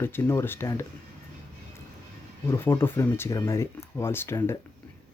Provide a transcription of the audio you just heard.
சின்ன ஒரு ஸ்டாண்டு, ஒரு ஃபோட்டோ ஃப்ரேம் வச்சுக்கிற மாதிரி வால் ஸ்டாண்டு.